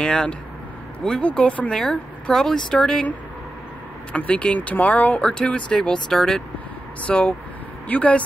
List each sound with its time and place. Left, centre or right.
0.0 s speech: centre
4.1 s speech: left